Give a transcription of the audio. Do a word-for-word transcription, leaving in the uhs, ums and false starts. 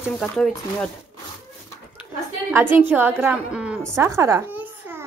Будем готовить мед. Один килограмм сахара.